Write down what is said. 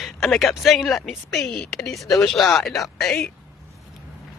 And I kept saying, let me speak, and he's still shouting at me.